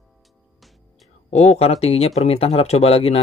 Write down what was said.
Oh, karena tingginya permintaan harap coba lagi.